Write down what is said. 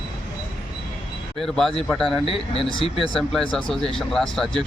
పేరు బాజీ పఠాన్ అండి. నేను CPS employees association రాష్ట్ర అధ్యక్షుడు.